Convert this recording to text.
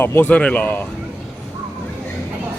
Mozzarella.